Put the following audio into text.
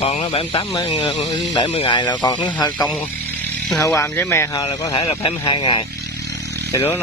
Còn nó 78 70 ngày là còn nó hơi cong, nó hơi qua giấy me hơn là có thể là 72 ngày. Thì lúa.